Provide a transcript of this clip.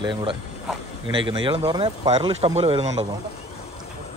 കൂടെ വീണേക്കുന്നത്. ഇയാളെന്താ പറഞ്ഞാൽ പരൽ ഇഷ്ടം പോലെ വരുന്നുണ്ടെന്നോ?